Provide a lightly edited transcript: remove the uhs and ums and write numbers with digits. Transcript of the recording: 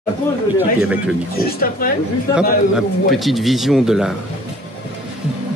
Équipé avec le micro. Hop, une petite vision de la.